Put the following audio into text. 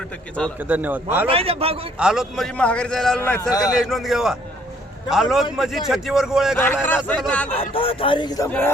Okay, धन्यवाद. आलोत म्हणजे महागारी जायला आलो नाही, सरकारने नोंद घ्यावा. आलोत म्हणजे छातीवर गोळ्या घालायला आलोत.